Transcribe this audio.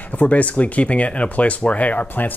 If we're basically keeping it in a place where, hey, our plants